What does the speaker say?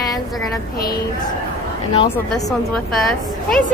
They're gonna paint, and also this one's with us. Hey.